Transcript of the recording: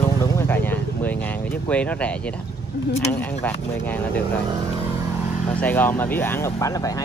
Luôn đúng rồi cả nhà, 10.000 ở dưới quê nó rẻ vậy đó. Ăn vặt 10.000 là được rồi. Còn Sài Gòn mà ví dụ ăn một bánh là phải.